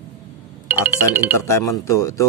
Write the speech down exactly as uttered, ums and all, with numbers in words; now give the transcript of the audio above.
Aksen Entertainment tuh, itu.